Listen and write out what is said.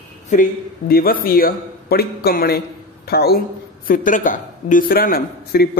श्री दिवसीय परिक्रमणे ठाऊ सूत्र का दूसरा नाम श्री।